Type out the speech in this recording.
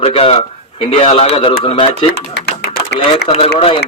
Africa India లాగా జరుగుతుంది match. Players అందరు కూడా.